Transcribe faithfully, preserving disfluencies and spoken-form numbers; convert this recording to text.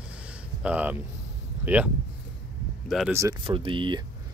Um, but yeah, that is it for the.